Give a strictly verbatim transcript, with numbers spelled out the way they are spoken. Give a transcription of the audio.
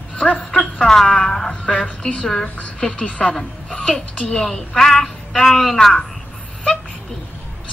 Fifty-five, fifty-six, fifty-seven, fifty-eight, fifty-nine, sixty.